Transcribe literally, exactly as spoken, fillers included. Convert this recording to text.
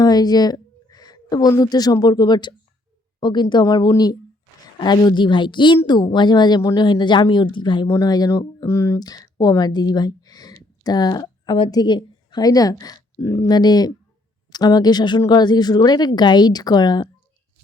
হয় যে বন্ধুত্বের সম্পর্ক, বাট ও কিন্তু আমার বোনই আর আমি ওর দিদিভাই। কিন্তু মাঝে মাঝে মনে হয় না যে আমি ওর দিদিভাই, মনে হয় যেন ও আমার দিদিভাই। তা আমার থেকে হয় না, মানে আমাকে শাসন করা থেকে শুরু করে একটা গাইড করা।